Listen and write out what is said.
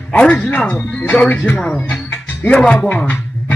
Original is original. Here we go on.